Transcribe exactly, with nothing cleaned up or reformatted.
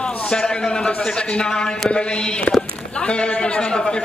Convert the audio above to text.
Second, number sixty-nine, Believe. Third was number